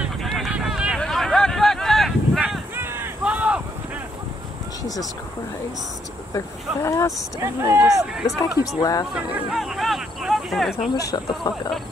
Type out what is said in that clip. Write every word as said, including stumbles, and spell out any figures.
Jesus Christ. They're fast and they just... This guy keeps laughing. I want to tell him to shut the fuck up.